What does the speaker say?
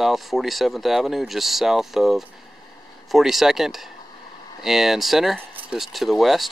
South 47th Avenue, just south of 42nd and Center, just to the west.